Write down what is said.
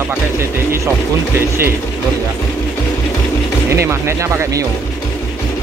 Pakai CDI Shogun DC lur ya. Ini magnetnya pakai Mio.